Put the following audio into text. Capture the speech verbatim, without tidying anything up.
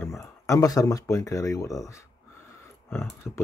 Ambas armas pueden quedar ahí guardadas. Ah, se puede.